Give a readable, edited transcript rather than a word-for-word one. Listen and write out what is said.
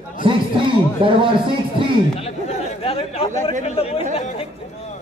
6-3, server 6-3.